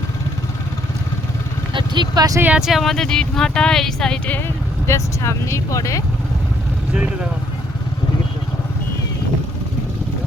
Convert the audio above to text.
আর ঠিক পাশেই আছে আমাদের ইট ভাটা, এই সাইডে জাস্ট সামনেই পড়ে।